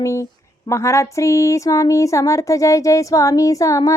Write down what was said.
Maharaj Shri Swami Samarth. Jai Jai Swami Samarth.